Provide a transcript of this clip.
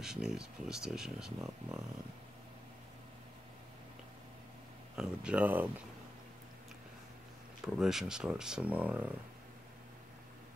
She needs the police station. It's not mine. I have a job. Probation starts tomorrow.